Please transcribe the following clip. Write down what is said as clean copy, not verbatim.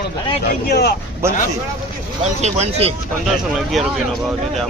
બંસી. બંસી બંસી. 1511 રૂપિયાનો ભાવ છે.